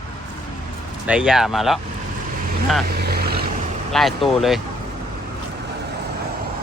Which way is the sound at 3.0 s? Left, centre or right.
Right.